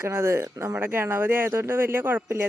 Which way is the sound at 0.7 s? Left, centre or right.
Right.